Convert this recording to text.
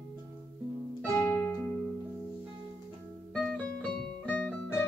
(no speech)